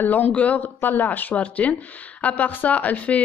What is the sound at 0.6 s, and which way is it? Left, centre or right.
Speech, left.